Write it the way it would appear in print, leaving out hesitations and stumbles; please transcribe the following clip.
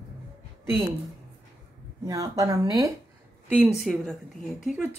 3। यहाँ पर हमने 3 सेब रख दिए, ठीक है बच्चों।